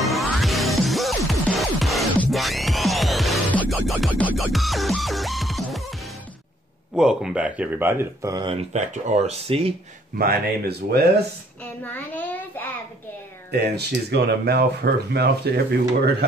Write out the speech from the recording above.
Welcome back, everybody, to Fun Factor RC. My name is Wes. And my name is Abigail. And she's going to mouth her mouth to every word.